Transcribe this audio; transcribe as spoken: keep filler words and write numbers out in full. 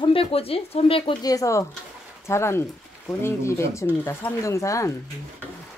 천백고지? 천백고지에서 자란 고냉지 배추입니다. 삼둥산.